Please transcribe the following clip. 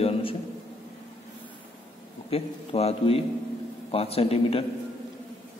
દેવાનું છે. ઓકે, તો આ હતું એ 5 સેન્ટીમીટર.